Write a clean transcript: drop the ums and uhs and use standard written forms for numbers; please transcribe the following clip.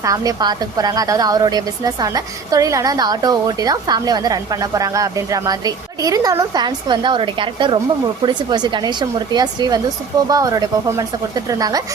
ஃபேமிலியை பார்த்துக்க போறாங்க. அதாவது அவருடைய பிஸ்னஸான தொழிலான அந்த ஆட்டோ ஓட்டி தான் ஃபேமிலியை வந்து ரன் பண்ண போறாங்க அப்படின்ற மாதிரி. பட் இருந்தாலும் ஃபேன்ஸ்க்கு வந்து அவருடைய கேரக்டர் ரொம்ப பிடிச்சி போச்சு. கணேசமூர்த்தியா ஸ்ரீ வந்து சூப்பராக அவருடைய பெர்ஃபார்மன்ஸை கொடுத்துட்டு இருந்தாங்க.